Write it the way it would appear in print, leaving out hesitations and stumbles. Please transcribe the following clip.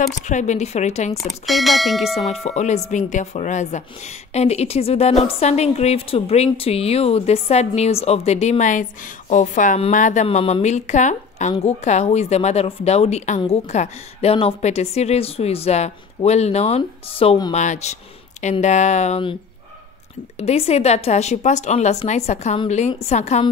Subscribe, and if you're a returning subscriber, thank you so much for always being there for us. And it is with an outstanding grief to bring to you the sad news of the demise of mother Mama Milka Anguka, who is the mother of Daudi Anguka, the owner of Pete Series, who is well known so much. And they say that she passed on last night, succumbing